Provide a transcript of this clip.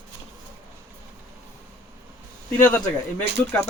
3000 টাকা। এই মেঘদূত কাতান।